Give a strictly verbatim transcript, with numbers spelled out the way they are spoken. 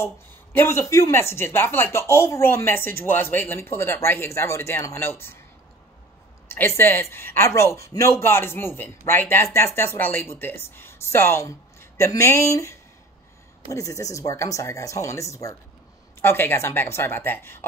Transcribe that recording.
There was a few messages, but I feel like the overall message was, wait, let me pull it up right here because I wrote it down in my notes. It says, I wrote, no, God is moving, right? That's, that's, that's what I labeled this. So the main, what is this? This is work. I'm sorry, guys. Hold on. This is work. Okay, guys, I'm back. I'm sorry about that.